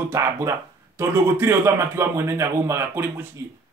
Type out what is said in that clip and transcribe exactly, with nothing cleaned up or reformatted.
Gũtambũra, tondũ gũtirĩ ũthamaki wa Mwene Nyaga umaga kũrĩ mũciĩ.